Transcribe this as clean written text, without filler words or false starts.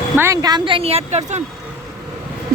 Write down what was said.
મયંક, ગામ જઈને યાદ કરશો ને?